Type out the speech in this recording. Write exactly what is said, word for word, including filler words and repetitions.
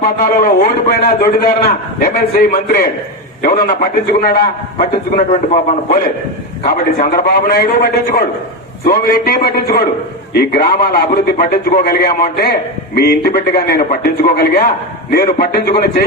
పద్నాలుగులో ఓడిపోయినా దొడ్డిదారిన ఎమ్మెల్సీ మంత్రి అయ్యాడు. ఎవరన్నా పట్టించుకున్నాడా? పట్టించుకున్నటువంటి పాపాన్ని పోలేదు. కాబట్టి చంద్రబాబు నాయుడు పట్టించుకోడు, సోమిరెడ్డి పట్టించుకోడు. ఈ గ్రామాల అభివృద్ధి పట్టించుకోగలిగాము అంటే మీ ఇంటి బిడ్డగా నేను పట్టించుకోగలిగా, నేను పట్టించుకుని.